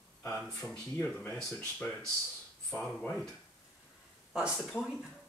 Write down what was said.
And from here the message spreads far and wide. That's the point.